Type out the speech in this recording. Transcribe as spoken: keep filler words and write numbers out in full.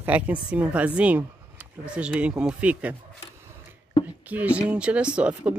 Aqui em cima um vasinho, pra vocês verem como fica. Aqui, gente, olha só, ficou